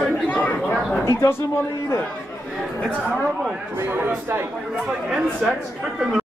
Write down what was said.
He doesn't want to eat it. It's horrible. It's like insects cooked in the.